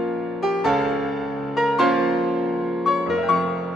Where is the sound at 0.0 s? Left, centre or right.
Centre.